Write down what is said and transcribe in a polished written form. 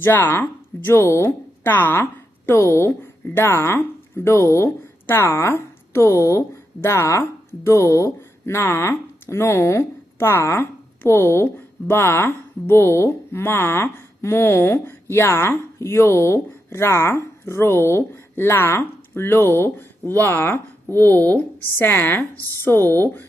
జ, జో, టా, టో, డా, డో, తా, తో, దా, దో, నా, నో, ప, పో, బ, బో, మా, మో, యా, యో, రా, రో, లా, లో, వా, ఓ, స, సో.